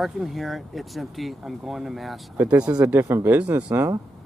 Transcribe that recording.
Parking here, it's empty. I'm going to Mass. But this is a different business, no?